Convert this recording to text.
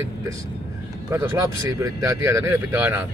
Itses. Katos, lapsia yrittää tietää, niille pitää aina.